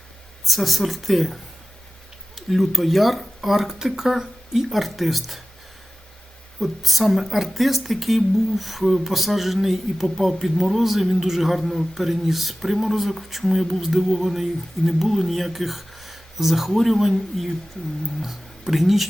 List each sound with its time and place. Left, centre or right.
0.4 s a woman's voice: centre
6.6 s a woman's voice: centre